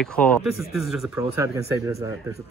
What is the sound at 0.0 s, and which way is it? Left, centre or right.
Speech, centre.